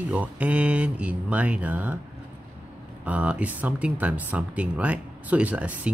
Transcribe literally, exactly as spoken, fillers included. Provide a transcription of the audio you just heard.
Your n in mind uh, uh, is something times something, right? So it's like a